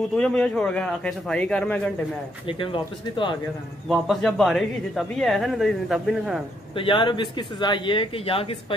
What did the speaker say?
तू जो मुझे छोड़ गया, आखिर सफाई कर, मैं घंटे में आया। लेकिन वापस भी तो आ गया था ना। वापस जब बारिश हुई थी तभी आया था ना, तो तब भी नहीं था। तो यार अब इसकी सजा ये है कि यहाँ की सफाई।